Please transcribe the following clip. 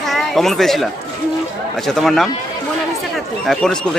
Common পেয়েছিলা? আচ্ছা, তোমার নাম? মোনালিসা খাতুন। হ্যাঁ, কোন স্কুল?